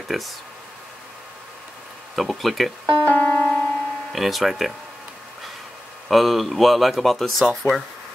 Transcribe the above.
This. Double click it, and it's right there. What I like about this software